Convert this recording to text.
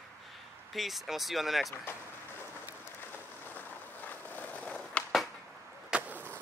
Peace, and we'll see you on the next one.